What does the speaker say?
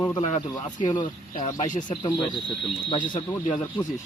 মতো লাগাতে পারবো। আজকে হলো 22শে সেপ্টেম্বর। 22শে সেপ্টেম্বর। 22শে সেপ্টেম্বর 2025।